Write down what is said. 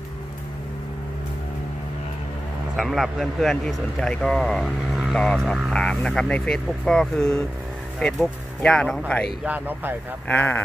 สำหรับเพื่อนๆที่สนใจก็ติดต่อสอบถามนะครับใน Facebook ก็คือ Facebook ย่าน้องไผ่ ย่าน้องไผ่ครับ